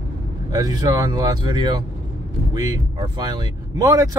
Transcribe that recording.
As you saw in the last video, we are finally monetized.